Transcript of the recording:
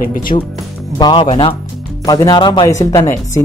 ആരംഭിച്ചു. ഭാവന 16-ാം വയസ്സിൽ തന്നെ.